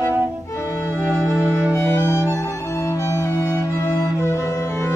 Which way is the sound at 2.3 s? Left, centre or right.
Left.